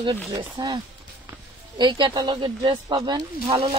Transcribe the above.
Dress, হ্যাঁ, এই ক্যাটালগের dress পাবেন। ভালো।